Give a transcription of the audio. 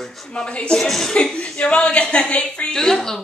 Mama hates you. Your mama got hate for you.